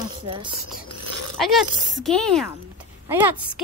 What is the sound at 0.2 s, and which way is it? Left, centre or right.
Speech, centre.